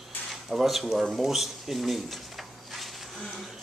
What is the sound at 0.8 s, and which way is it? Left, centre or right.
Speech, centre.